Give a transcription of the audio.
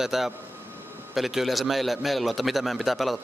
Ja pelityyliä se meille luo, että mitä meidän pitää pelata.